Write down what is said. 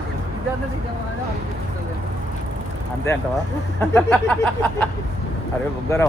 ఇదన్నా నిజమా అని ఆలోచిస్తలేదు. అంతే అంటావా? అరే బుగ్గరా.